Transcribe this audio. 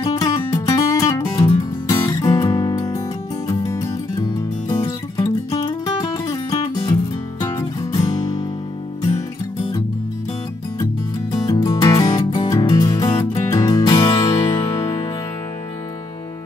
(no speech)